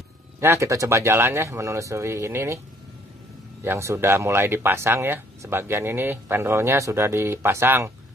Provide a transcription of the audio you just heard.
Ya, kita coba jalan ya menelusuri ini nih yang sudah mulai dipasang ya. Sebagian ini penrolnya sudah dipasang.